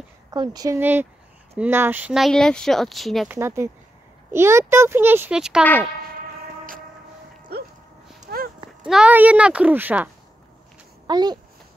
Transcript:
Kończymy nasz najlepszy odcinek na tym YouTube, nie świeć kamerę. No, jednak rusza. Ale.